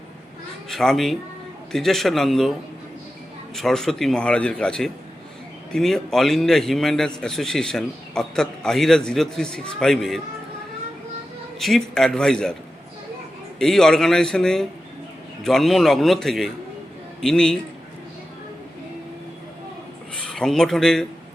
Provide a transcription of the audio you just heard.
স্বামী তেজস্বানন্দ সরস্বতী মহারাজের কাছে। তিনি All India Human Rights Association অর্থাৎ আহিরা 0365-এর চিফ অ্যাডভাইজার। এই অর্গানাইজেশনে জন্মলগ্ন থেকে ইনি সংগঠনের।